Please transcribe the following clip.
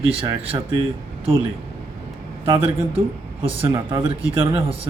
Visa একসাথে তোলে, তাদের কিন্তু হচ্ছে না। তাদের কি কারণে হচ্ছে?